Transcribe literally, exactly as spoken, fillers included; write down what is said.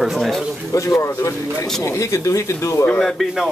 Impersonation. What you gonna do? He can do. He can do. Uh, Give him that beat now.